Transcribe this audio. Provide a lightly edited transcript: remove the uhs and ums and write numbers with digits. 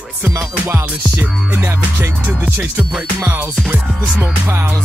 Some out and wild and shit, and navigate to the chase to break miles with the smoke piles.